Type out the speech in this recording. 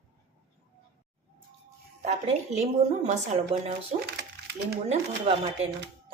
તો આપણે લીંબુનો મસાલો બનાવશું, લીંબુને ભરવા માટેનો.